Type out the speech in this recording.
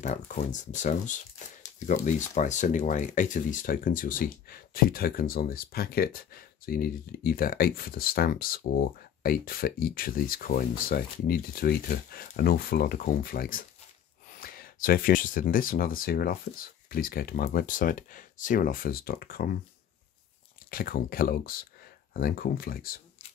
About the coins themselves. You got these by sending away 8 of these tokens. You'll see 2 tokens on this packet. So you needed either 8 for the stamps or 8 for each of these coins. So you needed to eat an awful lot of cornflakes. So if you're interested in this and other cereal offers, please go to my website, cerealoffers.com, click on Kellogg's and then cornflakes.